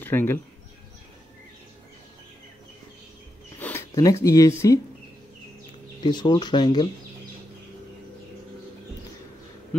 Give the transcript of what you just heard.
Triangle. The next EAC, this whole triangle.